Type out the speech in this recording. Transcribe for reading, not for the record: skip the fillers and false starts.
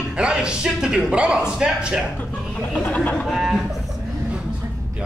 And I have shit to do, but I'm on Snapchat. You need to relax. Yeah.